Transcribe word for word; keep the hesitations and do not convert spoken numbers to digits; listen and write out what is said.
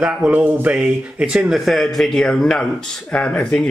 That will all be, it's in the third video notes, um, everything.